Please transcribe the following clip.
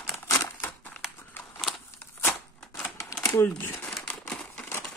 Oj.